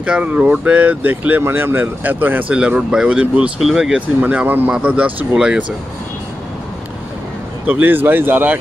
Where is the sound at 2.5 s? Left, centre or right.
Centre.